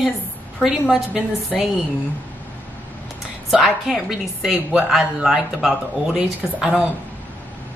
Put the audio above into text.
Has pretty much been the same. So I can't really say what I liked about the old age because I don't.